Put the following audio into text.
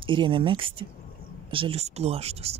Ir ėmė megzti žalius pluoštus.